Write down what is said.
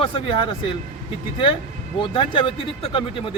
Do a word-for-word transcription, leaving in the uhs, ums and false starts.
असं विहार असेल की तिथे बौद्धांच्या व्यतिरिक्त कमिटीमध्ये.